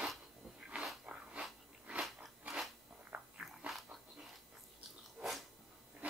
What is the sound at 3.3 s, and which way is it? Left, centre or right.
Biting, centre.